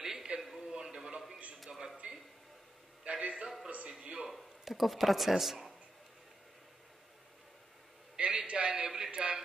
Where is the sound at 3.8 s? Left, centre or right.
Right.